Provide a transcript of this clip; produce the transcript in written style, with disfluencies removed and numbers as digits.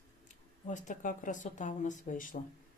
Ось така красота у нас вийшла.